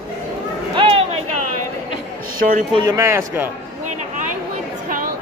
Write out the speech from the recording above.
Oh my God. Shorty, pull your mask up. When I would tell